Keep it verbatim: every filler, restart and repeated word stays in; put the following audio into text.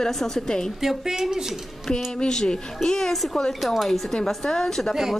Numeração você tem? Tem o P M G. P M G. E esse coletão aí, você tem bastante? Dá pra Tem.